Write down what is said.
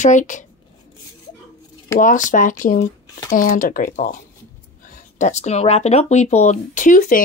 Strike, Lost Vacuum, and a Great Ball. That's going to wrap it up. We pulled two things.